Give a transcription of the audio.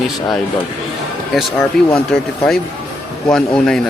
Idol. SRP 135, 109 na.